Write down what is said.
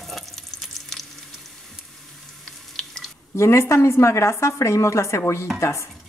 Y en esta misma grasa freímos las cebollitas.